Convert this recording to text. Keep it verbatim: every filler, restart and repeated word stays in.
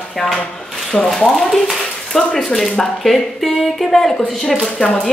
Sono comodi. Poi ho preso le bacchette, che belle, così ce le portiamo dietro.